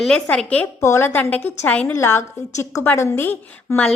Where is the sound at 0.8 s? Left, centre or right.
Left.